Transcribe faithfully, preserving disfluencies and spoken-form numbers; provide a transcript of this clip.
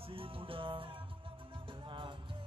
Muda dengan.